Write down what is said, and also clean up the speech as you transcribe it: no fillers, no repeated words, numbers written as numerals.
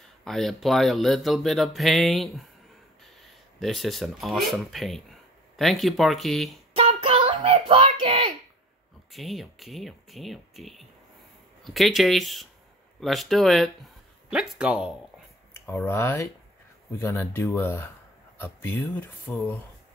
I apply a little bit of paint. This is an awesome paint. Thank you, Porky. Stop calling me Porky! Okay. Okay, Chase. Let's do it. Let's go. All right. We're gonna do a beautiful